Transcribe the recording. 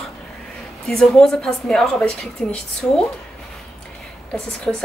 Diese Hose passt mir auch, aber ich krieg die nicht zu. Das ist Größe